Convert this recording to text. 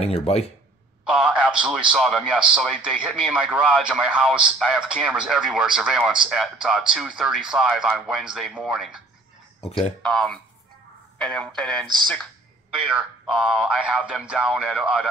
Your bike? Absolutely saw them, yes. So they hit me in my garage at my house. I have cameras everywhere, surveillance, at 2:35 on Wednesday morning. Okay. And then 6 later, I have them down at